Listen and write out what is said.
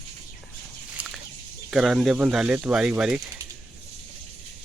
करंदे पण झालेत बारीक बारीक.